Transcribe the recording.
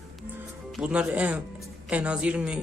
Bunları en az 20.